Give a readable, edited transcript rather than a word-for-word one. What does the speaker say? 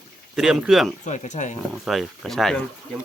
เตรียมเครื่อง ซอยกระชายครับ อ๋อซอยกระชาย เตรียม